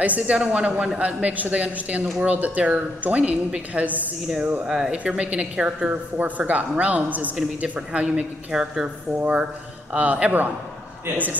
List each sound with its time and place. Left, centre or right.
0.0 s a woman's voice: right
4.6 s a woman's voice: centre; by 11.3 s right